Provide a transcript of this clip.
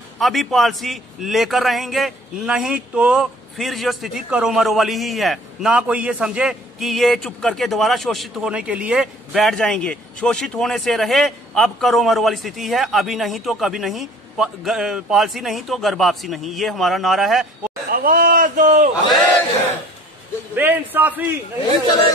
अभी पॉलिसी लेकर रहेंगे, नहीं तो फिर जो स्थिति करो मरो वाली ही है। ना कोई ये समझे कि ये चुप करके दोबारा शोषित होने के लिए बैठ जाएंगे। शोषित होने से रहे, अब करो मरो वाली स्थिति है। अभी नहीं तो कभी नहीं, पॉलिसी नहीं तो घर वापसी नहीं, ये हमारा नारा है। आवाज दो, बेइंसाफी।